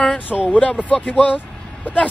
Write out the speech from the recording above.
Or whatever the fuck it was. But that's